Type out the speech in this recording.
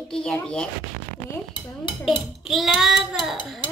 Aquí ya bien. Vamos a mezclado.